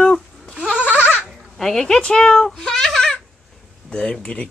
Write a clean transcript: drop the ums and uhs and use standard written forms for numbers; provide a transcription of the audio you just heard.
I'm gonna get you. I'm gonna